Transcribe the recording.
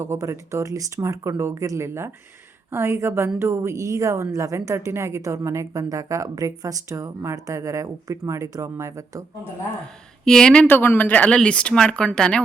ತೊಗೊಬರೋದಿತ್ತು, ಅವ್ರು ಲಿಸ್ಟ್ ಮಾಡ್ಕೊಂಡು ಹೋಗಿರಲಿಲ್ಲ. ಈಗ ಬಂದು ಈಗ ಒಂದು 11:30ನೇ ಆಗಿತ್ತು ಅವ್ರ ಮನೆಗೆ ಬಂದಾಗ. ಬ್ರೇಕ್ಫಾಸ್ಟ್ ಮಾಡ್ತಾಯಿದ್ದಾರೆ. ಉಪ್ಪಿಟ್ಟು ಮಾಡಿದ್ರು ಅಮ್ಮ ಇವತ್ತು. ಏನೇನು ತೊಗೊಂಡು ಬಂದರೆ ಅಲ್ಲ, ಲಿಸ್ಟ್ ಮಾಡ್ಕೊಂಡು ತಾನೆ.